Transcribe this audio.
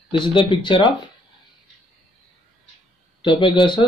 This is the picture of Topographers